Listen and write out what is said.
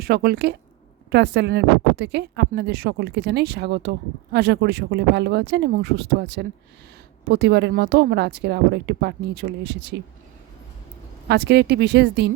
সকলকে ট্রাস্ট চ্যানেলের পক্ষ থেকে আপনাদের সকলকে জানাই স্বাগত। আশা করি সকলে ভালো আছেন এবং সুস্থ আছেন। প্রতিবারের মতো আমরা আজকের আবার একটি পাঠ নিয়ে চলে এসেছি। আজকের একটি বিশেষ দিন।